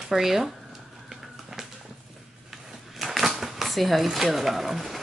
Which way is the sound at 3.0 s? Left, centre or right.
Centre.